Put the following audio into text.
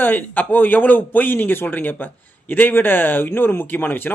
அப்போது எவ்வளவு பொய் நீங்கள் சொல்கிறீங்க? இப்போ இதை விட இன்னொரு முக்கியமான விஷயம்.